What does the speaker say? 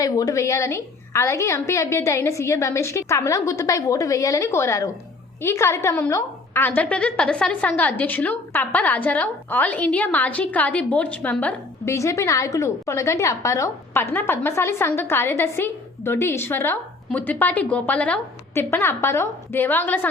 Vote వేయాలని, అలాగే MP అభ్యర్థి అయిన సీఎం రమేష్ కి కమలం గుర్తుపై ఓటు వేయాలని కోరారు. ఈ కార్యక్రమంలో ఆంధ్రప్రదేశ్ పద్మశాలి సంఘ అధ్యక్షులు పప్ప రాజారావు, ఆల్ ఇండియా మాజీ ఖాదీ board member BJP నాయకులు పొనగంటి అప్పారావు, పట్టణ పద్మశాలి సంఘ కార్యదర్శి దొడ్డి ఈశ్వరరావు, ముత్తిపాటి గోపాలరావు, తిప్పన అప్పారావు, దేవాంగుల.